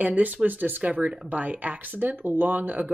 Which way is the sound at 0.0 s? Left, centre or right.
Right.